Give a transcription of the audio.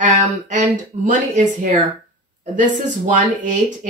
And money is here. This is 1-8.